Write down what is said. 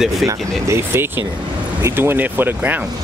They're faking it. They faking it. They doing it for the ground.